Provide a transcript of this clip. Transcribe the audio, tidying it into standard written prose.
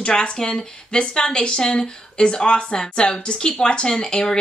Dry skin, this foundation is awesome. So just keep watching and we're